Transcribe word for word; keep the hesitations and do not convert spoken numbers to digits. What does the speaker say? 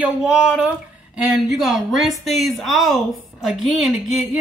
Your water, and you're gonna rinse these off again to get, you